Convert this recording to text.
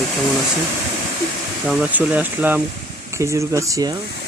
কেমন আছেন? তো আমরা চলে আসলাম খেজুরগাছিয়া।